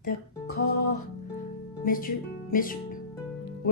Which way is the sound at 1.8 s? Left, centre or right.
Left.